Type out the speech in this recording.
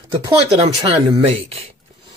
The point that I'm trying to make